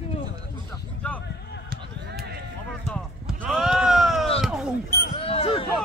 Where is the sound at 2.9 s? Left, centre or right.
Centre.